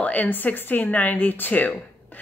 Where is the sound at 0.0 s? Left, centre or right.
Left.